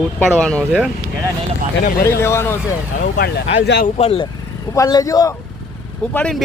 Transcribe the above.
ઉપાડવાનો છે, એને ભરી લેવાનો છે. હવે ઉપાડ લે. હાલ જા, ઉપાડ લે, ઉપાડ લેજો, ઉપાડીને.